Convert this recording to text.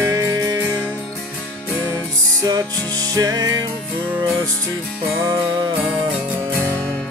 It's such a shame for us to part.